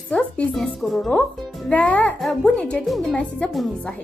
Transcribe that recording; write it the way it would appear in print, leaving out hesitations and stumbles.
Biznes qururuq və bu necədir? İndi mən sizə bunu izah.